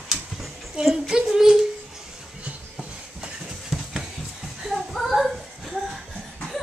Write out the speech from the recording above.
And good me.